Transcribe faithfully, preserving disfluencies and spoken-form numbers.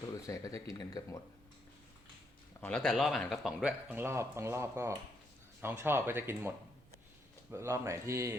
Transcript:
ตัวอื่นเสร็จก็จะกินกันเกือบหมด อ๋อแล้วแต่รอบอาหารกระป๋องด้วยบางรอบบางรอบก็ น้องชอบก็จะกินหมด รอบไหนที่